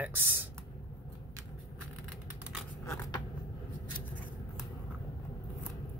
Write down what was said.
X.